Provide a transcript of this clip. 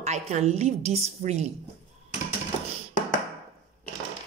I can live this freely.